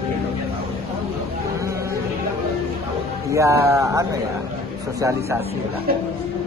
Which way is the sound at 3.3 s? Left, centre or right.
Centre.